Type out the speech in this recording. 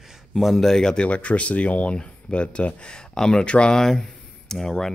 Monday, got the electricity on, but I'm going to try right.